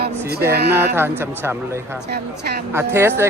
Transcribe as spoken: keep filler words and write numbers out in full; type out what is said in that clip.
สีแดงน่าทานฉ่ำๆเลยค่ะ ช่ำๆ อ่ะ taste เลย.